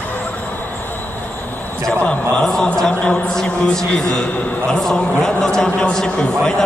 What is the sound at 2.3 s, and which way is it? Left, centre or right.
A man's voice, centre.